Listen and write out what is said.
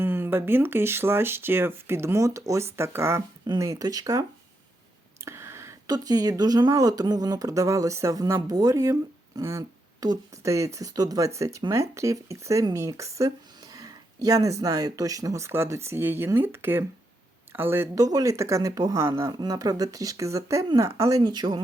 Бабінки йшла ще в підмот ось така ниточка. Тут її дуже мало, тому воно продавалося в наборі. Тут, здається, 120 метрів, і це мікс. Я не знаю точного складу цієї нитки, але доволі така непогана. Вона, правда, трішки затемна, але нічого.